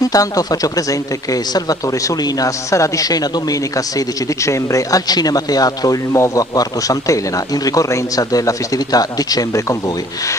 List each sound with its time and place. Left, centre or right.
0.0 s speech: left
4.5 s speech: left
6.1 s a man's voice: left
6.5 s speech: left